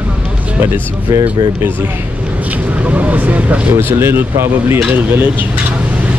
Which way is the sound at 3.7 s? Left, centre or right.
Right.